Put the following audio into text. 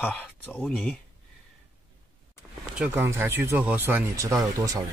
啊，走你！这刚才去做核酸，你知道有多少人？